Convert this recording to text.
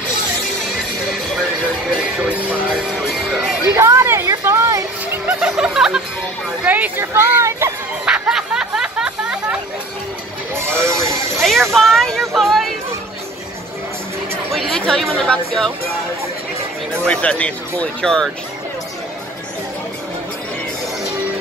You got it. You're fine. Grace, you're fine. You're fine. You're fine. Wait, did they tell you when they're about to go? Wait, I think it's fully charged.